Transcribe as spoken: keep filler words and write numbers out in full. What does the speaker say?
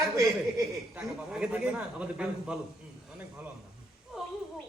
আগে থেকে আমাদের ব্রেন খুব ভালো। অনেক ভালো আমরা।